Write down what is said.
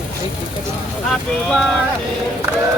Happy birthday.